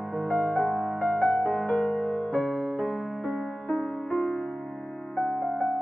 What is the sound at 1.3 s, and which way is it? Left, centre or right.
Music, left.